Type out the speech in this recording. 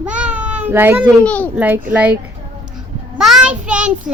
Like చేయి, like like. Bye friends.